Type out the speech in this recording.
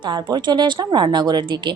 তারপর চলে আসলাম রান্নাঘরের দিকে।